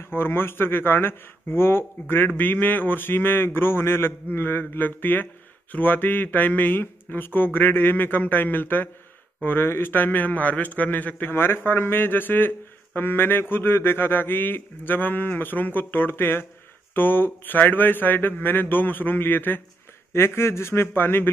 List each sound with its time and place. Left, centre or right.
0.1 s a man's voice: left
11.3 s speech: left
20.1 s speech: left